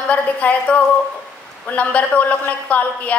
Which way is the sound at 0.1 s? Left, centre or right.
Left.